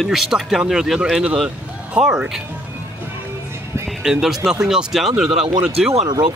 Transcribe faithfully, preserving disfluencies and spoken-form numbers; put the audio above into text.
Then you're stuck down there at the other end of the park, and there's nothing else down there that I want to do on a rope.